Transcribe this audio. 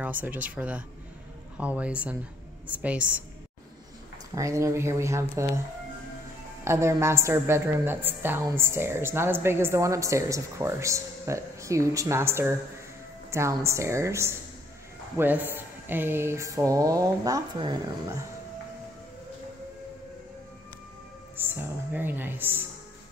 Also just for the hallways and space. All right, then over here we have the other master bedroom that's downstairs. Not as big as the one upstairs, of course, but huge master downstairs with a full bathroom. So very nice.